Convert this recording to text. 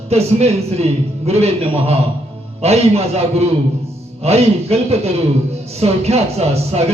तस्मै श्री गुरुवे नमः. आई माझा गुरु, आई कल्पतरू, सौख्याचा सागर.